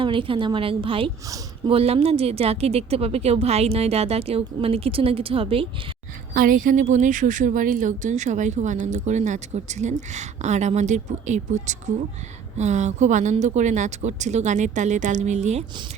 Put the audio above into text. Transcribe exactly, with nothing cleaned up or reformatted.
আমার এখানে আমার এক ভাই, বললাম না যে যাকে দেখতে পাবে কেউ ভাই নয় দাদা, কেউ মানে কিছু না কিছু হবেই। আর এখানে বোনের শ্বশুরবাড়ির লোকজন সবাই খুব আনন্দ করে নাচ করছিলেন। আর আমাদের এই পুচকু খুব আনন্দ করে নাচ করছিল গানের তালে তাল মিলিয়ে।